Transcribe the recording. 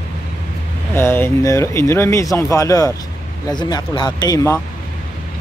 Une remise en valeur، لازم يعطوا لها قيمة.